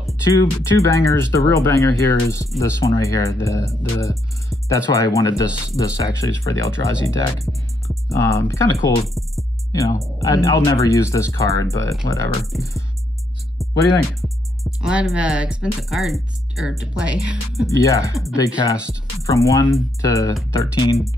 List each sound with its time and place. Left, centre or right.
0.3 s speech: centre
9.0 s speech: centre
9.7 s speech: centre
14.2 s speech: centre
17.6 s speech: centre